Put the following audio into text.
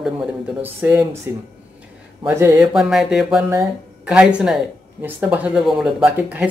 मध्ये मित्रांनो same scene, म्हणजे हे पण नाही ते पण नाही, काहीच नाही, नुसतं बसायचं बोंबलत, बाकी काहीच.